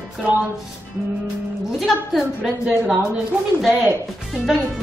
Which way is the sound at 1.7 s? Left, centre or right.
Centre.